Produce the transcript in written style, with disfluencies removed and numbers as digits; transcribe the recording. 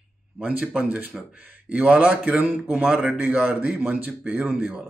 మంచి పని చేసినారు. ఇవాళ కిరణ్ కుమార్ రెడ్డి గారిది మంచి పేరుంది ఇవాళ.